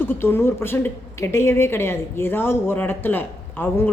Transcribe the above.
90% கிடையவே கிடையாது. ஏதாவது ஒரு இடத்துல அவங்க.